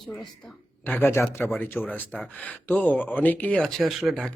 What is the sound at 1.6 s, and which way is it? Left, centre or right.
Speech, left.